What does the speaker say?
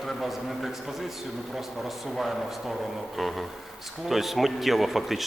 Треба змінити експозицію, ми просто розсуваємо в сторону скло. Тобто миттєво фактично.